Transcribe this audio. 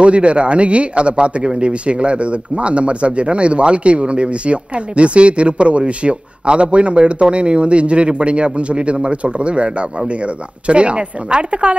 ஜோதிடரை அணுகி அதை பார்த்துக்க வேண்டிய விஷயங்களா இருக்குமா அந்த மாதிரி சப்ஜெக்ட். ஆனா இது வாழ்க்கையினுடைய விஷயம், திசையை திருப்புற ஒரு விஷயம். அதை போய் நம்ம எடுத்தோடனே நீ வந்து இன்ஜினியரிங் படிங்க அப்படின்னு சொல்லிட்டு இந்த மாதிரி சொல்றது வேண்டாம் அப்படிங்கிறது தான். சரியா? அடுத்த கால.